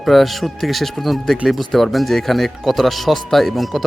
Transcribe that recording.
আপনারা শুরু থেকে শেষ পর্যন্ত দেখলেই বুঝতে পারবেন যে এখানে কতটা সস্তা এবং কত।